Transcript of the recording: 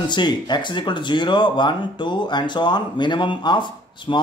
C, x is equal to 0, 1, 2 and so on, minimum of small.